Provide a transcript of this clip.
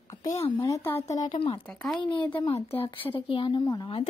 අපේ අම්මලා තාත්තලාට මතකයි නේද මධ්‍ය අක්ෂර කියන්නේ මොනවද?